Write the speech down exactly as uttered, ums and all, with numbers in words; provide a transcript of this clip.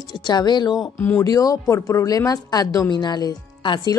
Chabelo murió por problemas abdominales. Así